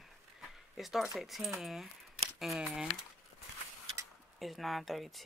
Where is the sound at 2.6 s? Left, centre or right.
Centre.